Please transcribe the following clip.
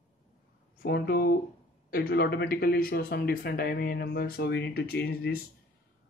Phone to, it will automatically show some different IMEI number, so we need to change this.